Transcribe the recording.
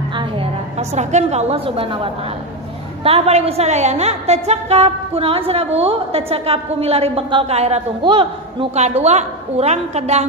Akhirat. Pasrahkeun ka Allah Subhanahu wa taala. Tah para ibu sadayana teu cekap kunaon cenah Bu? Teu cekap ku milari bekal ka akhirat tungkul. Nu kadua urang kedah.